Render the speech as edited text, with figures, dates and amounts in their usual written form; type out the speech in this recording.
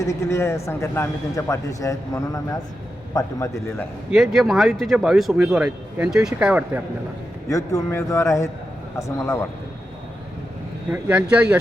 देखील या संघटना आम्ही त्यांच्या पाठीशी आहेत, म्हणून आम्ही आज पाठिंबा दिलेला आहे. हे जे महायुतीचे 22 उमेदवार आहेत, यांच्याविषयी काय वाटतंय आपल्याला? योग्य उमेदवार आहेत असं मला वाटतं. यांच्या.